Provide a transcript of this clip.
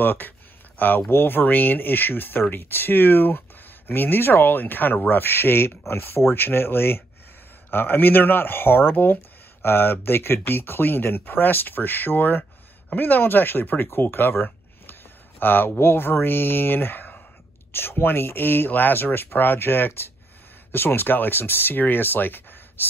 Book. Wolverine issue 32. I mean, these are all in kind of rough shape, unfortunately. I mean, they're not horrible. They could be cleaned and pressed for sure. I mean, that one's actually a pretty cool cover. Wolverine 28, Lazarus Project. This one's got like some serious like